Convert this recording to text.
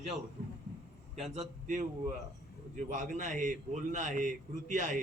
होतो. त्यांचं ते जे वागणं आहे, बोलणं आहे, कृती आहे.